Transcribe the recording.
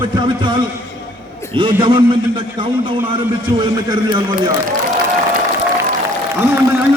പ്രഖ്യാപിച്ചാൽ ഈ ഗവൺമെന്റിന്റെ count down ആരംഭിച്ചു എന്ന് കരുതിയാൽ മതിയാകും. അതുകൊണ്ട് ഞങ്ങൾ.